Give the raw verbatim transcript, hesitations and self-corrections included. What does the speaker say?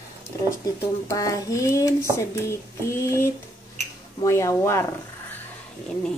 Terus ditumpahin sedikit moyawar ini.